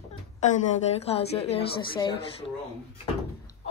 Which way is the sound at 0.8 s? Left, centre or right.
Centre.